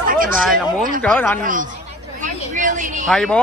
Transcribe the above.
Cái này là muốn trở thành thầy bói.